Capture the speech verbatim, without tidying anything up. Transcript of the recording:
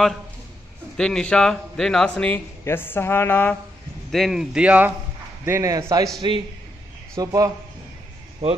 Then Nisha, then Asni, S Sahana, then Diya, then Saisri. Super.